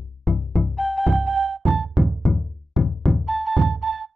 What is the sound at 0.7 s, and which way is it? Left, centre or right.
Music, centre.